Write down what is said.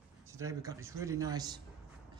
Today we've got this really nice